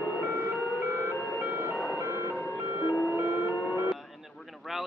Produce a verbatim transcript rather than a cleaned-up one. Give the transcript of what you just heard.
Uh, and then we're gonna rally.